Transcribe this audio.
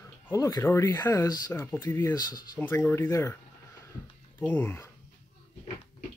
Oh, look, it already has, Apple TV has something already there. Boom.